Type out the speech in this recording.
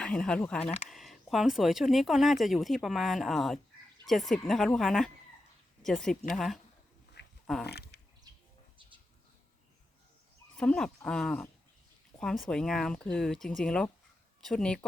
นะคะลูกค้านะ ความสวยชุดนี้ก็น่าจะอยู่ที่ประมาณ70นะคะ ลูกค้านะ70นะคะ สำหรับ ความสวยงามคือจริงๆแล้ว ชุดนี้ก็